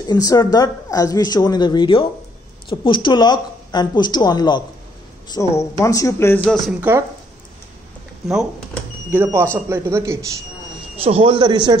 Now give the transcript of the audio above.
Insert that as we shown in the video. So push to lock and push to unlock. So once you place the SIM card, now give the power supply to the kits. So hold the reset.